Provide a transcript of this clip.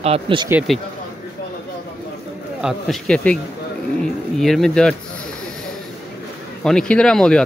60 kepik. 60 kepik 24 12 lira mı oluyor?